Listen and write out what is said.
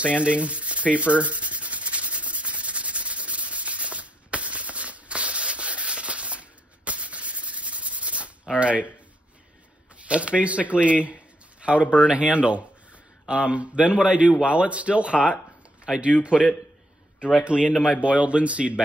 Sanding paper. All right, that's basically how to burn a handle. Then what I do while it's still hot, I do put it directly into my boiled linseed.